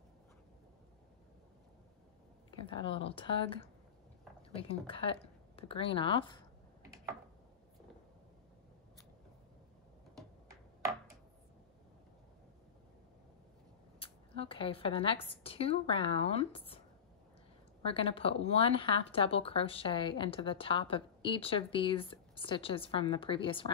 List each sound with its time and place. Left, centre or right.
2.6 s speech: centre
6.8 s a sound: centre
13.9 s speech: centre
17.8 s speech: centre